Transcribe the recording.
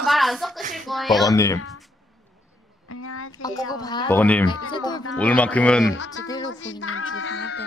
말 안 섞으실 거예요? 버거님. 안녕하세요. 아, 그거 봐야 버거님, 이세돌 오늘만큼은 제대로 보이는지.